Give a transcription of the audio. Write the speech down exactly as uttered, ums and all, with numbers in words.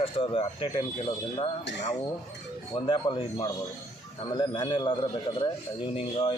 ಅಷ್ಟು at A time ಕೀಳೋದ್ರಿಂದ ನಾವು ಒಂದೇ ಆ್ಯಪಲ್ಲಿ ಇದು ಮಾಡ್ಬೋದು. ಆಮೇಲೆ ಮ್ಯಾನ್ಯಲ್ ಆದರೆ ಬೇಕಾದರೆ ಈವ್ನಿಂಗು.